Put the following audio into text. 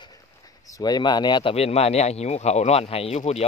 สวยมาแน่ ตะเวนมาแน่ หิวข้าวนอนไห้อยู่ผู้เดียว